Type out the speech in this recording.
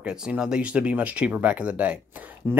You know, they used to be much cheaper back in the day.